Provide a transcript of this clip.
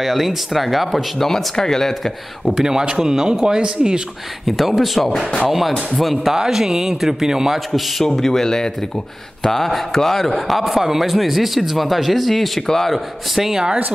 Além de estragar, pode te dar uma descarga elétrica. O pneumático não corre esse risco. Então, pessoal, há uma vantagem entre o pneumático sobre o elétrico, tá? Claro. Ah, Fábio, mas não existe desvantagem? Existe, claro. Sem ar, se